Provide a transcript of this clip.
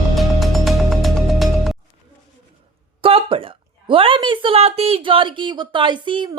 ಕೊಪ್ಪಳ ಒಳ ಮೀಸಲಾತಿ ಜಾರಿಗೆ ಒತ್ತಾಯಿಸಿ.